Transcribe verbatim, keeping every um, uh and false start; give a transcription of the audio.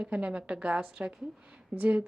এখানে আমি একটা গাছ রাখি, যেহেতু।